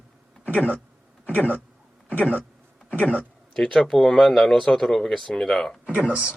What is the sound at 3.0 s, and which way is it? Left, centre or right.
Speech, left.